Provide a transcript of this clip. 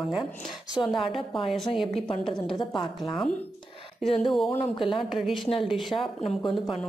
So அந்த அடை பாயசம் எப்படி பண்ணுறதுன்றதை பார்க்கலாம். இது வந்து ஓணம்க்கெல்லாம் ட்ரெடிஷ்னல் டிஷ்ஷாக நமக்கு வந்து பண்ணுவாங்க.